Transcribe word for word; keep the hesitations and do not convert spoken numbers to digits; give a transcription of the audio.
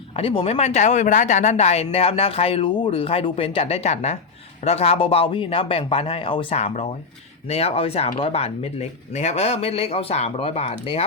อันนี้ผมไม่มั่นใจว่าเป็นพระอาจารย์ท่านใดนะครับนะใครรู้หรือใครดูเป็นจัดได้จัดนะ ราคาเบาๆพี่นะแบ่งปันให้เอาสามร้อยนะครับเอาไปสามร้อยบาทเม็ดเล็กนะครับเออเม็ดเล็กเอาสามร้อยบาทนะครับ